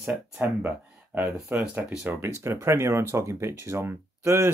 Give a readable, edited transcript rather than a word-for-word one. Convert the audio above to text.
September, the first episode, but it's going to premiere on Talking Pictures on Thursday.